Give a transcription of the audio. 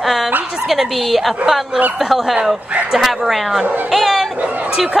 He's just going to be a fun little fellow to have around. And two